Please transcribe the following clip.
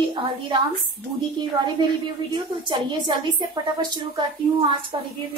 हल्दीराम्स बूंदी के बारे में रिव्यू वीडियो। तो चलिए जल्दी से फटाफट शुरू करती हूँ आज का रिव्यू।